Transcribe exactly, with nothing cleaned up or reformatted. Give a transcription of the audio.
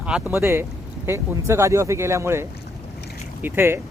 आतमध्ये हे उंच गादीवाफी केल्यामुळे इथे.